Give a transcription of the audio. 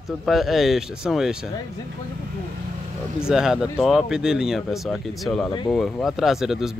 Tudo é extra, são extra. Bezerrada top de linha, pessoal, aqui de seu Lala. Boa. A traseira dos